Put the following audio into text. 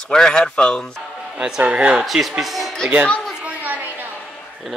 Wear headphones. Alright, so we're here with Chispis again. What's going on right now? You know.